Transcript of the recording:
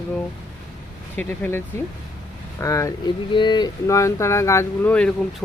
ছেঁটে ফেলেছি। আর এদিকে নয়নতারা গাছগুলো এরকম।